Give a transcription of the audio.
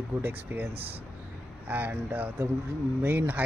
Good experience. And the main